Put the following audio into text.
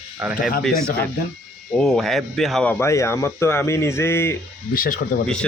আর happy. হাত দেন, একটু হাত দেন। ও হ্যাপি হাওয়া ভাই, আমার তো আমি নিজেই বিশ্বাস করতে পারতেছি।